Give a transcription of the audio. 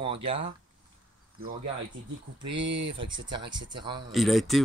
Hangar. Le hangar a été découpé, enfin, etc., etc. Il a été